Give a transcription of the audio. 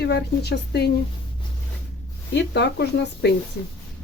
Верхній частині і також на спинці.